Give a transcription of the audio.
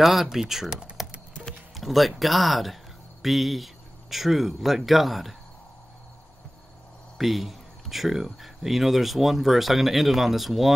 God be true. Let God be true. Let God be true. You know, there's one verse. I'm going to end it on this one.